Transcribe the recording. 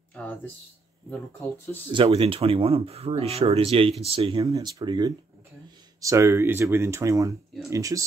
This little cultist. Is that within 21? I'm pretty sure it is. Yeah, you can see him. It's pretty good. Okay. So is it within 21 inches?